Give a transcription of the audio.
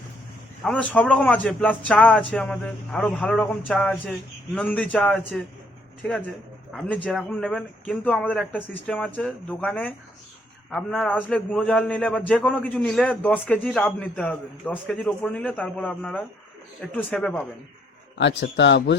আমাদের সব রকম আছে, প্লাস চা আছে, আমাদের আরও ভালো রকম চা আছে, নন্দী চা আছে, ঠিক আছে। আপনি যেরকম নেবেন, কিন্তু আমাদের একটা সিস্টেম আছে, দোকানে আপনার আসলে গুঁড়ো ঝাল নিলে বা যে কোনো কিছু নিলে 10 কেজির আপ নিতে হবে। 10 কেজির ওপর নিলে তারপরে আপনারা একটু সেভে পাবেন। আচ্ছা, তা।